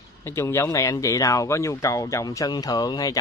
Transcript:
Nói chung giống này anh chị nào có nhu cầu trồng sân thượng hay trồng.